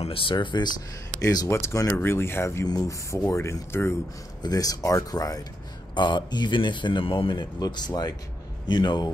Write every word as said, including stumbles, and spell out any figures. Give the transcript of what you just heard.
On the surface is what's going to really have you move forward and through this arc ride. Uh, even if in the moment it looks like, you know,